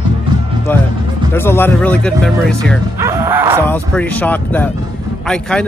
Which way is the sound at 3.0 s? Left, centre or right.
Centre.